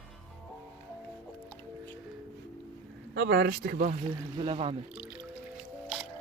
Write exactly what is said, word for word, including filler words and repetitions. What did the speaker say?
Dobra, resztę chyba wy, wylewamy.